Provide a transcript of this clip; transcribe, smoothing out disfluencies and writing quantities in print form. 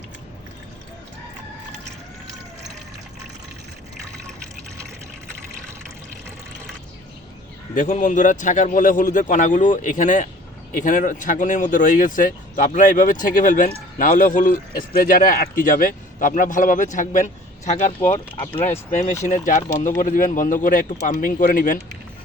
দেখুন বন্ধুরা, ছাঁকার ফলে হলুদের কণাগুলো এখানে এখানে ছাঁকনির মধ্যে রয়ে গেছে। তো আপনারা এইভাবে ছেঁকে ফেলবেন, না হলে হলুদ স্প্রে জারে আটকে যাবে। তো আপনারা ভালোভাবে ছাঁকবেন। ছাঁকার পর আপনারা স্প্রে মেশিনের জার বন্ধ করে দিবেন, বন্ধ করে একটু পাম্পিং করে নেবেন।